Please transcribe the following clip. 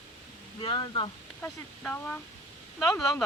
미안하다. 다시 나와. 나온다, 나온다.